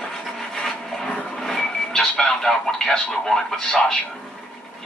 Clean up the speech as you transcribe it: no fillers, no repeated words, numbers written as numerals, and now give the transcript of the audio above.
Just found out what Kessler wanted with Sasha.